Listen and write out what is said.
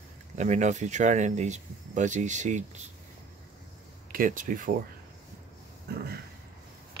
Let me know if you tried any of these Buzzy Seeds kits before.